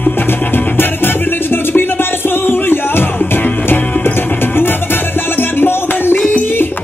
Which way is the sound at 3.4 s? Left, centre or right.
Left.